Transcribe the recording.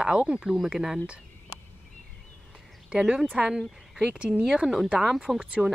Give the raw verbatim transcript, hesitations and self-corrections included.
Augenblume genannt. Der Löwenzahn regt die Nieren- und Darmfunktion.